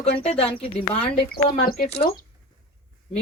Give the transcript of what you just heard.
ఎందుకంటే దానికి డిమాండ్ ఎక్కువ మార్కెట్లో.